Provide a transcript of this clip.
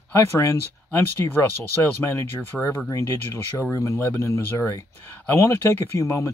Hi friends, I'm Steve Russell, Sales Manager for Evergreen Digital Showroom in Lebanon, Missouri. I want to take a few moments